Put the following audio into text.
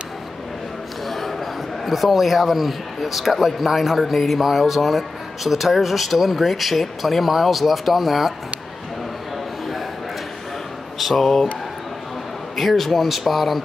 With only having, it's got like 980 miles on it. So the tires are still in great shape, plenty of miles left on that. So here's one spot I'm